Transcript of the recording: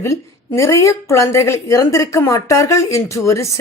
நிறைய குழந்தைகள் இறந்திருக்க மாட்டார்கள் என்று ஒரு